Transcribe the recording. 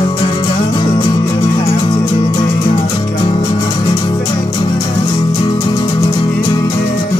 Never know who you have till they are gone. And fakeness in the end.